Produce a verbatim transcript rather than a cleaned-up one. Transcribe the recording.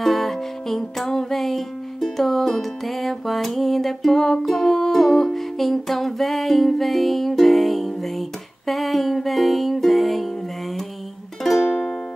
Então vem, todo tempo ainda é pouco. Então vem, vem, vem, vem, vem, vem, vem, vem.